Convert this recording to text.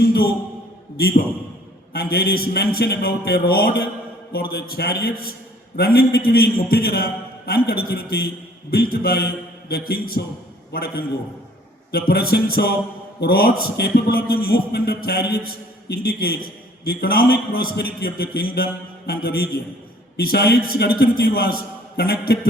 Hindu Deepam. And there is mention about a road for the chariots running between Muttuchira and Kaduthuruthy built by the kings of Vadakkankur. The presence of roads capable of the movement of chariots indicates the economic prosperity of the kingdom and the region. Besides, Kaduthuruthy was connected to